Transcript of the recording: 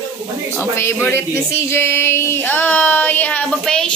Ang favorite ni CJ. Oh, you have a facial.